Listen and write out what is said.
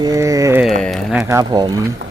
นะครับผม